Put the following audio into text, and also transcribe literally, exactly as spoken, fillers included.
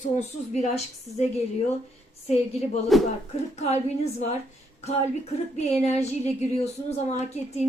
Sonsuz bir aşk size geliyor sevgili balıklar. Kırık kalbiniz var. Kalbi kırık bir enerjiyle giriyorsunuz ama hak ettiğiniz